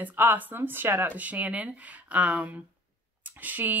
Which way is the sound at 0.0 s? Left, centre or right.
Right.